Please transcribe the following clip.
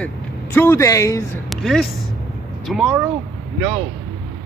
2 days. This tomorrow? No.